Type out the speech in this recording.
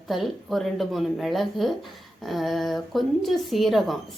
ஒரு 2-3 மிளகு, கொஞ்சம் சீரகம்.